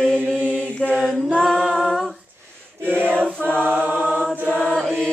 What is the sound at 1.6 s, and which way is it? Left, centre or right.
Humming, centre.